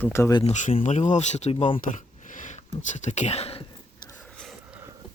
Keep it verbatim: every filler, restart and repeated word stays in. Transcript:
Тут видно, що він малювався, той бампер. Ну, це таке.